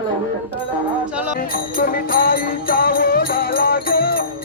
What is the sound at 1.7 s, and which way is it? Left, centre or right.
Music, left.